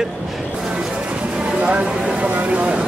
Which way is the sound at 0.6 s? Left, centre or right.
Centre.